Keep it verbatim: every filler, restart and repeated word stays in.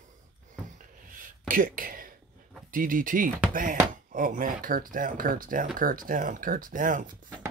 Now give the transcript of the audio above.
Kick. D D T. Bam. Oh man, Kurt's down, Kurt's down, Kurt's down, Kurt's down.